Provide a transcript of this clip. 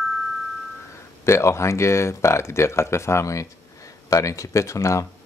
به آهنگ بعدی دقت بفرمایید برای اینکه بتونم.